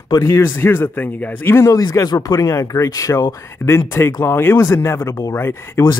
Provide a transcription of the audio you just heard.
But here's the thing, you guys. Even though these guys were putting on a great show, it didn't take long. It was inevitable, right? It was